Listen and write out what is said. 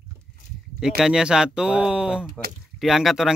Ikannya satu diangkat orang.